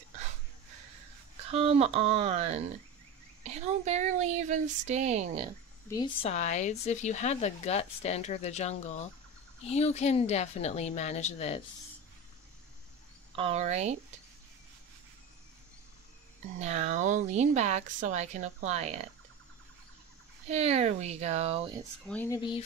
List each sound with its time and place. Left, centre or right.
0.1 s a sound: right
3.4 s speech: right
6.1 s speech: left
13.3 s speech: right
16.3 s speech: right
20.4 s speech: right